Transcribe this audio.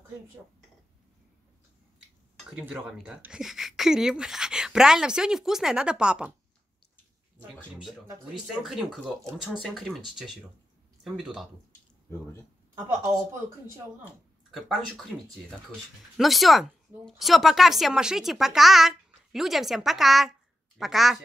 크림 싫어. 크림 들어갑니다. Крем. Правильно, все невкусное надо папа. 우린 크림 싫어. 우리 생크림 그거 엄청 생크림은 진짜 싫어. 현비도 나도. 왜 그러지? 아빠도 크림 싫어하구나. 그 빵슈 크림 있지. 나 그거 싫어. Ну все. Все, пока всем машите, пока. Людям всем пока. Пока.